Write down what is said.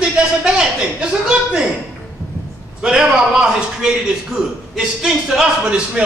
Think that's a bad thing. It's a good thing. Whatever Allah has created is good. It stinks to us, but it smells.